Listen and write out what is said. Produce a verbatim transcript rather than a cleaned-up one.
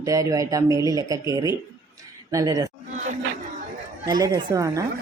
കൂട്ടുകാരുമായിട്ട് ആ മേളിലൊക്കെ കയറി നല്ല രസം. നല്ല രസമാണ്.